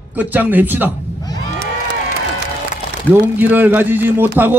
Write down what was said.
끝장냅시다. 용기를 가지지 못하고.